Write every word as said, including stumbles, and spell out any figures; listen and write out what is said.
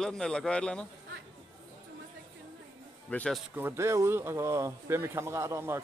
Den, eller gør et eller andet? Nej, du må slet ikke filme herinde. Hvis jeg går derud og beder min kammerat om at